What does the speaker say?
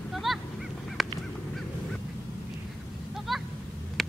Baba. Baba.